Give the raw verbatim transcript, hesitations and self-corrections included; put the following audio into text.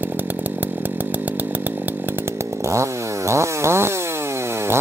(no speech)